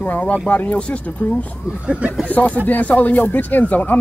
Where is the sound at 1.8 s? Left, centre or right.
Right.